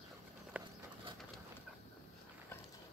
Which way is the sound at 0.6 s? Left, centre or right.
Centre.